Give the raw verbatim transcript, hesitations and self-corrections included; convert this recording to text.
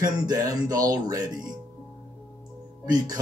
Condemned already. Because